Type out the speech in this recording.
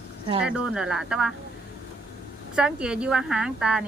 ค่ะ แต่โดนแล้วล่ะแต่ว่า สังเกตอยู่ว่าหางตา